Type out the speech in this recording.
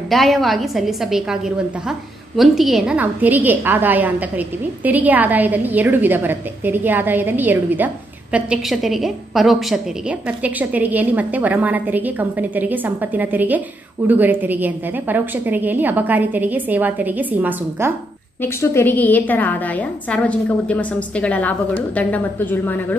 ಕಡ್ಡಾಯವಾಗಿ ಸಲ್ಲಿಸಬೇಕಾಗಿರುವಂತಹ ವಂತಿಗೆಯನ್ನು ನಾವು ತೆರಿಗೆ ಆದಾಯ ಅಂತ ಕರಿತೀವಿ. ತೆರಿಗೆ ಆದಾಯದಲ್ಲಿ ಎರಡು ವಿಧ ಬರುತ್ತೆ. ತೆರಿಗೆ ಆದಾಯದಲ್ಲಿ ಎರಡು ವಿಧ, ಪ್ರತ್ಯಕ್ಷ ತೆರಿಗೆ, ಪರೋಕ್ಷ ತೆರಿಗೆ. ಪ್ರತ್ಯಕ್ಷ ತೆರಿಗೆಯಲ್ಲಿ ಮತ್ತೆ ವರಮಾನ ತೆರಿಗೆ, ಕಂಪನಿ ತೆರಿಗೆ, ಸಂಪತ್ತಿನ ತೆರಿಗೆ, ಉಡುಗೊರೆ ತೆರಿಗೆ ಅಂತ ಇದೆ. ಪರೋಕ್ಷ ತೆರಿಗೆಯಲ್ಲಿ ಅಬಕಾರಿ ತೆರಿಗೆ, ಸೇವಾ ತೆರಿಗೆ, ಸೀಮಾ ಸುಂಕ. ನೆಕ್ಸ್ಟ್ ತೆರಿಗೆಯೇತರ ಆದಾಯ, ಸಾರ್ವಜನಿಕ ಉದ್ಯಮ ಸಂಸ್ಥೆಗಳ ಲಾಭಗಳು, ದಂಡ ಮತ್ತು ಜುಲ್ಮಾನಗಳು.